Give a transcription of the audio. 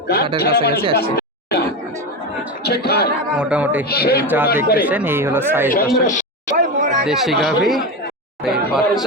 60-এর কাছাকাছি আসছে মোটামুটি। যা দেখতেছেন এই হলো সাইজ দর্শক, দেশি গাভী, এই বাচ্চা।